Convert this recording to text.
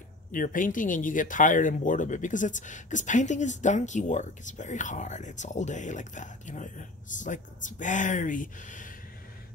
You're painting and you get tired and bored of it because painting is donkey work. It's very hard. It's all day like that, you know. It's like, it's very.